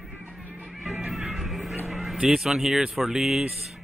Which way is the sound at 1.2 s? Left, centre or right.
Centre.